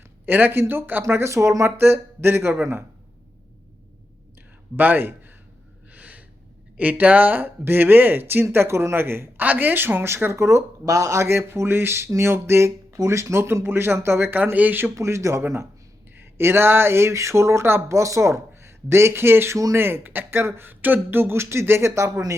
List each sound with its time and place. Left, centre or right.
0.3 s speech: right
1.1 s speech: right
1.8 s speech: right
4.8 s speech: right
5.9 s gasp: right
6.7 s speech: right
8.5 s speech: right
9.4 s speech: right
10.3 s speech: right
12.0 s speech: right
14.5 s speech: right
14.9 s speech: right
16.1 s speech: right
17.8 s speech: right